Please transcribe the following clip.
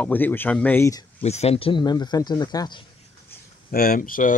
With it, which I made with Fenton. Remember Fenton the cat? So